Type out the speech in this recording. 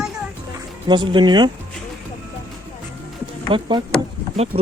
Nasıl dönüyor? Bak bak bak. Bak.